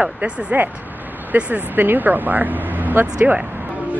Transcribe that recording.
This is it. This is the new girl bar. Let's do it.